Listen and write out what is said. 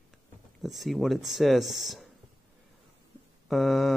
Let's see what it says.